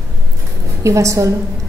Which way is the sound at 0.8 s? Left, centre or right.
Right.